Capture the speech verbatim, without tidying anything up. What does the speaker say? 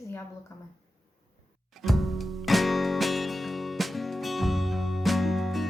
З яблуками.